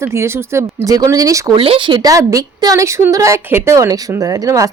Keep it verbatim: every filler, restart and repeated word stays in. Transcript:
ধীরে সুস্থে যে কোনো জিনিস করলে সেটা দেখতে অনেক সুন্দর হয়, খেতেও অনেক সুন্দর হয়। যেন।